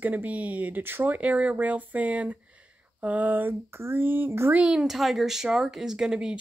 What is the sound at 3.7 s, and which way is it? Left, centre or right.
Speech, right.